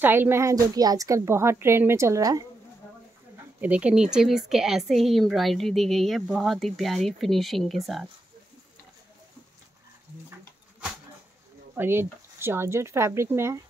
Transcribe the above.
Style में है जो कि आजकल बहुत ट्रेंड में चल रहा है। ये देखिए नीचे भी इसके ऐसे ही एम्ब्रॉयडरी दी गई है, बहुत ही प्यारी फिनिशिंग के साथ। और ये जॉर्जेट फैब्रिक में है।